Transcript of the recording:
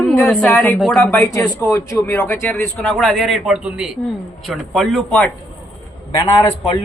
Single sari కూడా by చేసుకోవచ్చు. మీరు ఒక చీర తీసుకున్నా కూడా అదే రేట్ పడుతుంది. చూడండి, పల్లు పార్ట్, బెనారస్ పల్లు.